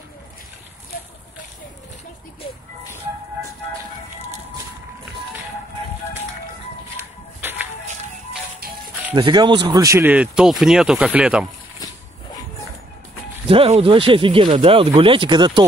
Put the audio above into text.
Нафига музыку включили? Толп нету, как летом. Да, вот вообще офигенно, да? Вот гуляйте, когда толп.